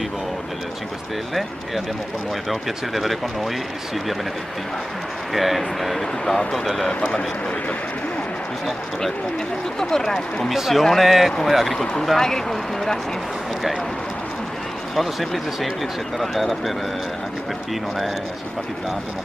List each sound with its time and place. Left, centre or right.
2.5 s speech: centre
5.3 s speech: centre
6.9 s speech: left
9.8 s speech: centre
10.5 s speech: centre
15.0 s speech: centre